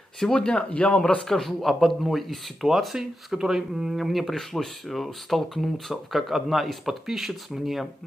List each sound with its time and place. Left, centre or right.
0.3 s speech: left
0.6 s a man's voice: left
1.2 s speech: centre
3.3 s speech: centre
3.9 s speech: centre
6.1 s speech: centre